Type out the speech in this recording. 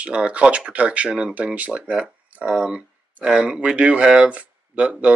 clutch protection and things like that. And we do have the